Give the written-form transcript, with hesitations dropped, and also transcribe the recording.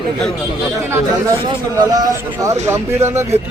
मला फार गांभीर्यानं घेतलं.